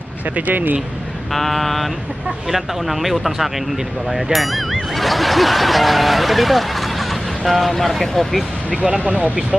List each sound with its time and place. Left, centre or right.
0.5 s speech: right
1.3 s speech: centre
9.0 s speech: right